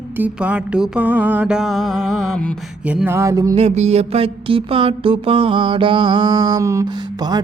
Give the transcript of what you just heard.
പാട്ടുപാടാം, എന്നാലും നബിയെ പറ്റി പാട്ടുപാടാം.